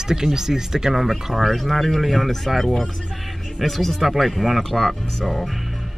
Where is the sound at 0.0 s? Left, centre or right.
Right.